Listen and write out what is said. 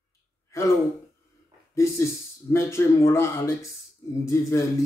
Hello, this is Maitre Mola Alex Ndive.